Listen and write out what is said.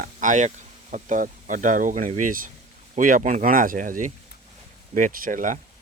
આ એક 17, 18, 19, 20 હુયા પણ ઘણા છે હજી બેઠેલા.